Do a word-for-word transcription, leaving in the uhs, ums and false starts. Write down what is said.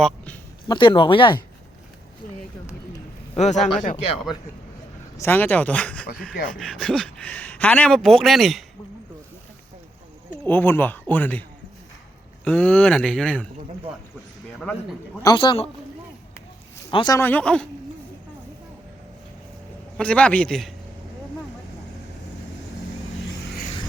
อก มันเต้นออกไหมยาย เออสร้างเขาเจ้า แก้วเอาไป สร้างเขาเจ้าตัว ปลาซิแก้ว หาแน่มาปกแน่นี่ โอ้พุ่นบ่โอ้นั่นดิ เออนั่นดิอยู่ในนั่น มันบ่อนคนสิแม่มันลั่น เอาสร้างหน่อย เอาสร้างหน่อยยกเอา มันสิบ้าพี่ติ